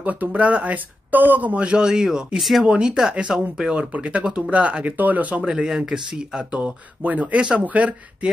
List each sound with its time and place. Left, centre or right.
0.0 s speech: right; by 2.6 s centre
2.6 s speech: centre
3.7 s speech: right
5.4 s speech: centre
6.5 s speech: right
7.3 s speech: centre
7.6 s speech: right